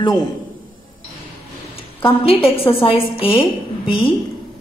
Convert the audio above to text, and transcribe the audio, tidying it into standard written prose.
Bloom. Complete exercise A, B.